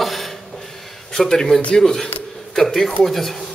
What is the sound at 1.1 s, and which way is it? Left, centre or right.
Speech, centre.